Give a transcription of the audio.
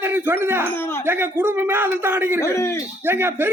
சொன்னது எங்க குடும்பமே அதில் தான் அடங்கிருக்கு. எங்க.